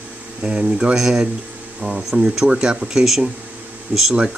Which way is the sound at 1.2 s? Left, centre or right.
Right.